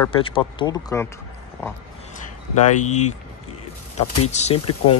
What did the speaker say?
Carpete pra todo canto, ó. Daí tapete sempre com